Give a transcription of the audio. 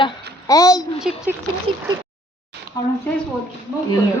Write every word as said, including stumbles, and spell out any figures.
ಚಿಕ್ ಚಿಕ್ ಚಿಕ್ ಚಿಕ್ ಚಿಕ್. ಅವಳನ್ನ ಸೇರಿಸಿ.